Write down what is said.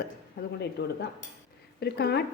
അതും കൂടെ ഇട്ട് കൊടുക്കാം. ഒരു കാ.